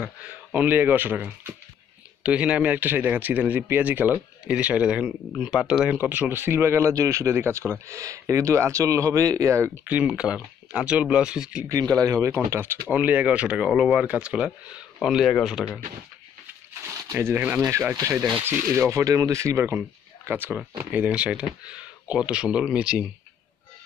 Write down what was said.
Only 1100 টাকা। তো এখানে আমি একটা শাড়ি দেখাচ্ছি, দেখেন যে পেঁয়াজি কালার, এই যে শাড়িটা দেখেন, পাটটা দেখেন কত সুন্দর, সিলভার কালার জরি সুতা দিয়ে কাজ করা। এটা কিন্তু আঁচল হবে ক্রিম কালার, আঁচল blouse piece cream কালারই হবে, কন্ট্রাস্ট। অনলি 1100 টাকা, অল ওভার কাজ করা, অনলি 1100 টাকা। এই যে দেখেন আমি আরেকটা শাড়ি দেখাচ্ছি, এই যে অফ হোয়াইটের মধ্যে সিলভার কাজ করা, এই দেখেন শাড়িটা কত সুন্দর ম্যাচিং।